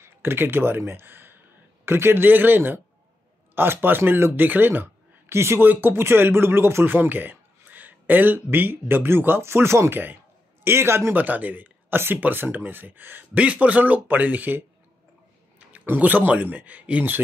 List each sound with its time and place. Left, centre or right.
0.0 s a man's voice: right
11.1 s speech: right
15.7 s speech: right